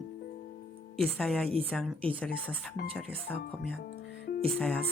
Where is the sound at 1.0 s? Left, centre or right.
Centre.